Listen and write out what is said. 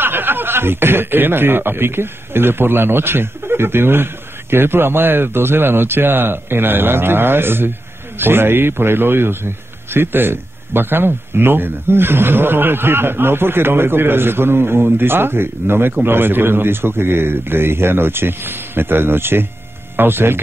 ¿Pique? ¿Quién? ¿A Pique? El de por la noche, que es el programa de 12 de la noche a... En adelante. Ah, sí. Por ahí lo he oído, sí. Sí, bacano. No. Sí, no. No, mentira. No, porque no me complació con un disco que... No me complació con un disco que le dije anoche, me trasnoché. A usted el que